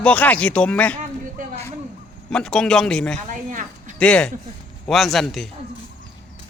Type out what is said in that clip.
บ่ค่าขี้ตมไหม งามอยู่แต่ว่ามัน มันกองยองดีไหม อะไรเนี่ย เต้วางสั่นติ